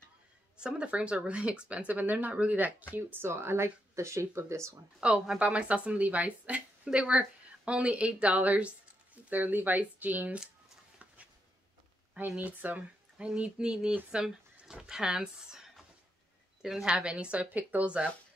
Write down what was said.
Some of the frames are really expensive and they're not really that cute, so I like the shape of this one. Oh, I bought myself some Levi's. They were only $8. They're Levi's jeans. I need some. I need some pants. Didn't have any, so I picked those up.